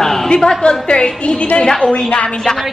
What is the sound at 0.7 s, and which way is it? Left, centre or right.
A woman's voice, left.